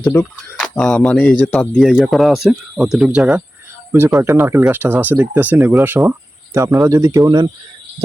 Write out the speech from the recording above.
অতটুক মানে এই যে তার দিয়ে ইয়ে করা আছে অতটুক জায়গা। ওই যে কয়েকটা নারকেল গাছ টাছ আছে দেখতেছেন, এগুলো সহ। তো আপনারা যদি কেউ নেন।